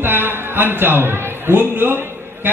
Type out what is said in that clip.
Ta ăn trầu, uống nước.